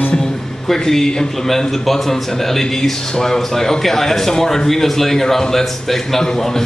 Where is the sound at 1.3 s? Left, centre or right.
Centre.